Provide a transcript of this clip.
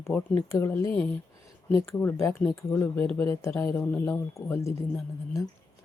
Boat ನೆಕ್ಗಳಲ್ಲಿ ನೆಕ್ಗಳು, back ನೆಕ್ಗಳು ಬೇರೆ ಬೇರೆ ಥರ ಇರೋವನ್ನೆಲ್ಲ ಹೊಲ್ದಿದ್ದೀನಿ ನಾನು ಅದನ್ನು.